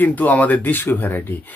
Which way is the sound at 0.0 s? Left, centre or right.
Left.